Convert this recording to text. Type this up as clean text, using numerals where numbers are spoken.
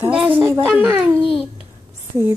De ese tamañito. Sí.